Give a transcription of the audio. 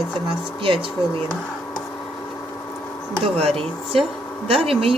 Це у нас 5 хвилин довариться. Далі ми